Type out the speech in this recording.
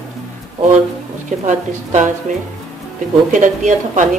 और उसके बाद पिस्ता इसमें भिगो के रख दिया था पानी।